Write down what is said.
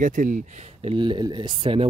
الثانوي.